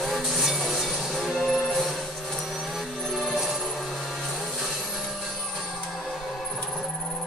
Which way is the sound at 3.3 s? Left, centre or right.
Centre.